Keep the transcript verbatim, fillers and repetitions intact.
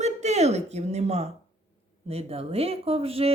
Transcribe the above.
Метеликів нема. Недалеко вже.